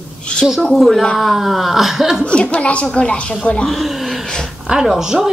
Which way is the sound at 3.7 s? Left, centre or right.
Centre.